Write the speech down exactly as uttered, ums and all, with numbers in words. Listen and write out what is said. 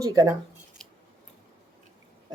ചിക്കനാ.